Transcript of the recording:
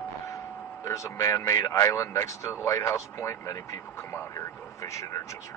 There's a man-made island next to the Lighthouse Point. Many people come out here and go fishing or just